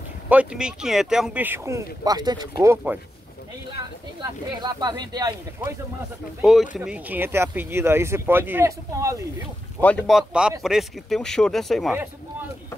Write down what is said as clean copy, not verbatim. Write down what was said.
8.500, é um bicho com bastante corpo, olha. Tem lá três lá pra vender ainda. Coisa mansa também. 8.500 é a pedida aí, você pode. Preço bom ali, viu? Pode botar preço que tem um show desse aí, mano. Preço bom ali.